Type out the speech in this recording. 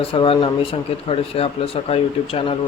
सर्वांना, मी संकेत खडसे, आपलं सकाळ यूट्यूब चॅनलवर.